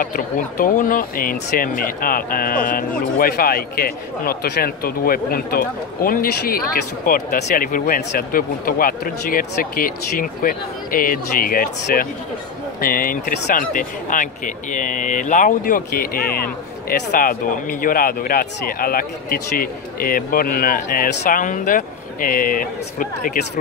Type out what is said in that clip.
4.1 insieme al Wi-Fi che è un 802.11 che supporta sia le frequenze a 2.4 GHz che 5 GHz. Interessante anche l'audio che è stato migliorato grazie all'HTC Born Sound che sfrutta.